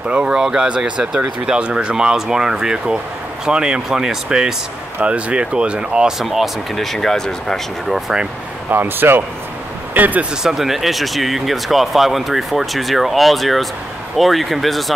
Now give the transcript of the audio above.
But overall, guys, like I said, 33,000 original miles, one owner vehicle, plenty and plenty of space. This vehicle is in awesome, awesome condition, guys. There's a passenger door frame. So if this is something that interests you, you can give us a call at 513-420-ALL zeros, or you can visit us on